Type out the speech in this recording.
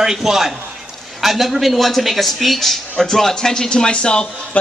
Quad. I've never been one to make a speech or draw attention to myself, but